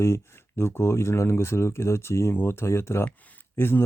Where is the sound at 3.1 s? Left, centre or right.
Left.